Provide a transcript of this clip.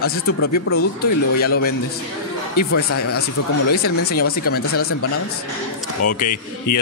Haces tu propio producto y luego ya lo vendes. Y pues así fue como lo hice. Él me enseñó básicamente a hacer las empanadas. Ok, y